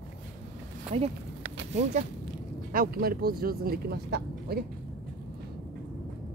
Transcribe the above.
おいで。ねにちゃん。はい、お決まりポーズ上手にできました。おいで。